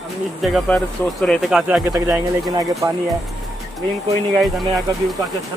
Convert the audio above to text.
हम इस जगह पर सोच तो रहे थे काफ़ी आगे तक जाएंगे, लेकिन आगे पानी है, लेकिन कोई नहीं गाइस, हमें यहाँ का व्यू काफ़ी अच्छा।